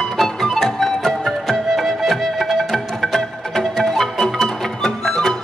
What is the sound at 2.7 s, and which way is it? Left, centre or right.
Music, centre.